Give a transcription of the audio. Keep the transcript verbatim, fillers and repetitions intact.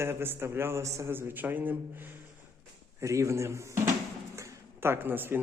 Виставлялося звичайним рівнем. Так у нас він.